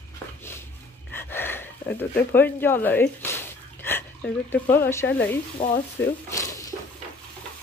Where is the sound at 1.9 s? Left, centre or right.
Centre.